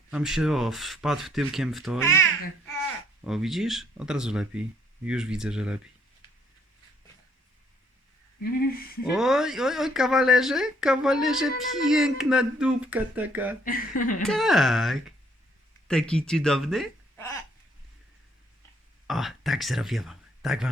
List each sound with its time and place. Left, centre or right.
0.1 s speech: centre
3.2 s speech: centre
8.4 s speech: left
9.0 s speech: centre
13.7 s speech: left
14.3 s speech: centre
19.0 s speech: centre